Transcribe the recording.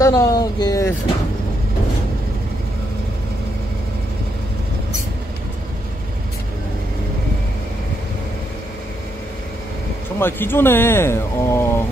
간단하게 정말 기존에